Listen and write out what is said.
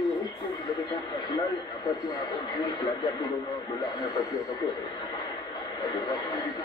Rouge de la Défense nationale a passé à Rouge la garde d'honneur de l'armée patriote. La décoration.